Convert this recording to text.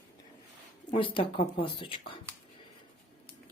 Ось така пасочка.